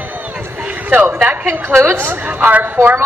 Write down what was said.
So that concludes our formal.